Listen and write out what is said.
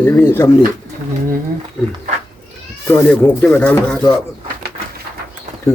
มีซ้ำนี่ ตัวเลขหกจะมาทำหาตัว